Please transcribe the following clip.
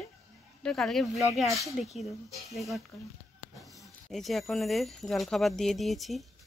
এটা কালকে ব্লগে আছে, দেখিয়ে দেবো, রেকর্ড করা। এই যে এখন এদের জলখাবার দিয়ে দিয়েছি।